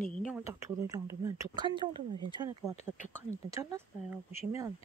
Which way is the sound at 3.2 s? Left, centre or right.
Centre.